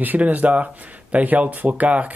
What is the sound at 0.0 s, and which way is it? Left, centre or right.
Speech, right.